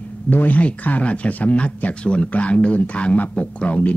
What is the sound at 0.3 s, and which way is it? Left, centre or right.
Speech, left.